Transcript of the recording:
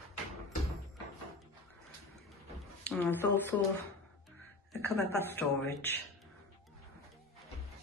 And there's also a cupboard for storage.